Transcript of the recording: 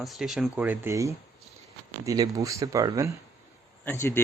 Translation করে দেই, দিলে বুঝতে পারবেন। এই যে।